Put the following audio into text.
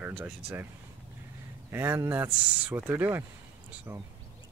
I should say. And that's what they're doing. So.